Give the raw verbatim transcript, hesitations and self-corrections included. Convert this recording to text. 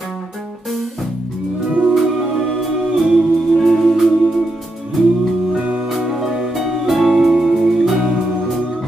(no speech)